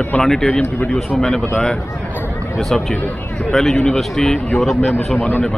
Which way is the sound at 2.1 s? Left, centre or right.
Left.